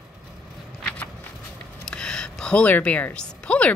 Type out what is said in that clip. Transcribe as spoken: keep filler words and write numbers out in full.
Polar bears. Polar